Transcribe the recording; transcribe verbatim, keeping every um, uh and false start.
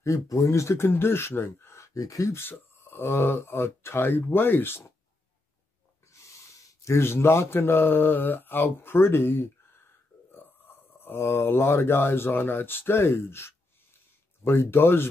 He brings the conditioning. He keeps a, a tight waist. He's not gonna out-pretty uh, a lot of guys on that stage, but he does.